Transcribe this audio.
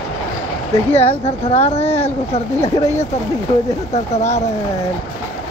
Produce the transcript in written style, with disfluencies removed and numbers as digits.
देखिए हेल थरथरा रहे हैं, हेल को सर्दी लग रही है, सर्दी की वजह से थरथरा रहे हैं हेल।